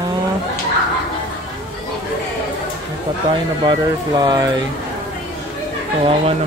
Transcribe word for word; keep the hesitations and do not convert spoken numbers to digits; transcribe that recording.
May patay na butterfly. Kawawa.